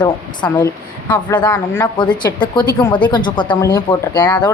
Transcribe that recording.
சமையல் அவ்வளோதான். நல்லா கொதிச்செடுத்து கொதிக்கும் போதே கொஞ்சம் கொத்தமல்லியும் போட்டிருக்கேன். ஏன்னா அதோட.